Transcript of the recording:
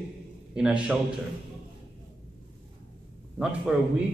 in a shelter. Not for a week.